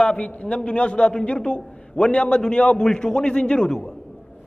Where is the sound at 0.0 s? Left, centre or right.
Left.